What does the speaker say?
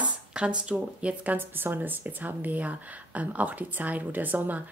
Kannst du jetzt ganz besonders, jetzt haben wir ja auch die Zeit, wo der Sommer